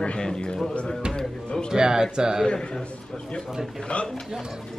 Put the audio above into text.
Hand you have. Yeah, it's.